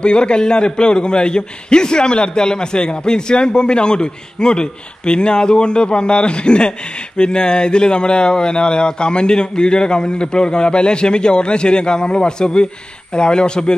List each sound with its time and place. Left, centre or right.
0.0 s a man's voice: left